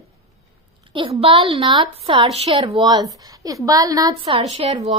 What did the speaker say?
Iqbal Nath Sarshar was. Iqbal Nath Sarshar.